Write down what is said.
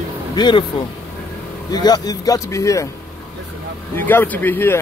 Beautiful. You've got to be here. You got to be here.